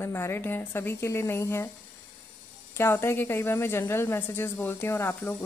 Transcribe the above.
Married हैं, सभी के लिए नहीं है। क्या होता है कि कई बार मैं जनरल मैसेजेस बोलती हूँ और आप लोग।